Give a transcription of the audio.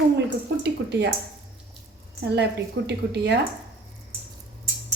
உங்களுக்கு குட்டி குட்டியாக நல்லா இப்படி குட்டி குட்டியாக.